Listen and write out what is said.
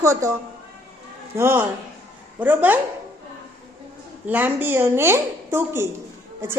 તો હા, બરોબર, લાંબી અને ટૂંકી. પછી.